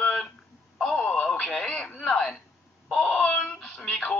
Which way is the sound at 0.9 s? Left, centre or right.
Centre.